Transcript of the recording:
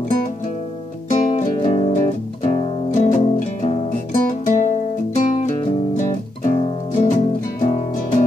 (no speech)